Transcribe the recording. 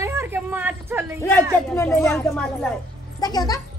नैहर के माछ छलै। रे चटनी नैहर के माछ लै। देखियौ त।